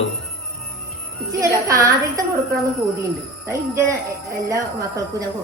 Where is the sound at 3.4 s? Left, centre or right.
Centre.